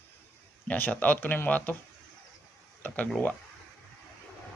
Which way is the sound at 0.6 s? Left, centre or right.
Left.